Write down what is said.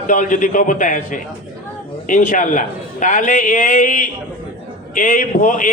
দল যদি ক্ষমতায় আসে ইনশাআল্লাহ, তাহলে এই এই।